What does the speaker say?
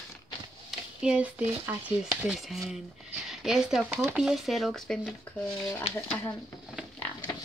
Este acest desen. Este o copie Xerox pentru că așa, da.